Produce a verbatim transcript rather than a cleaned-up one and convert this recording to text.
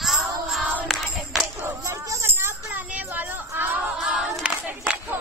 आओ आओ नाटक देखो। लड़कियों को ना पढ़ाने वालों, आओ आओ नाटक देखो।